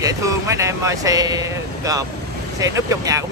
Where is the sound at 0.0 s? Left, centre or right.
Centre.